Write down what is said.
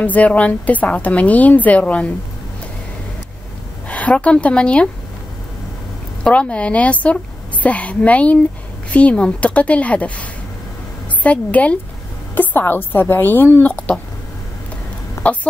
زرا، 89 زرا. رقم 8، رمى ناصر سهمين في منطقة الهدف، سجل 79 نقطة. أصاب.